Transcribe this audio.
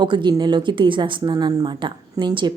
ఒక గిన్నెలోకి తీసేస్తున్నాను అనమాట. నేను.